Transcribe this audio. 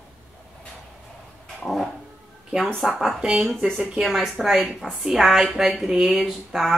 Ó, que é um sapatênis. Esse aqui é mais pra ele passear, ir pra igreja e tal.